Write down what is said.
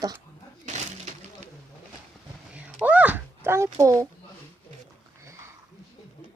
와! 짱 예뻐.